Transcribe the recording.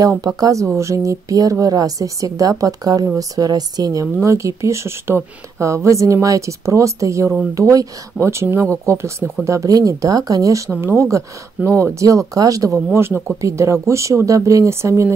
Я вам показываю уже не первый раз и всегда подкармливаю свои растения. Многие пишут, что вы занимаетесь просто ерундой, очень много комплексных удобрений. Да, конечно, много, но дело каждого. Можно купить дорогущее удобрение с.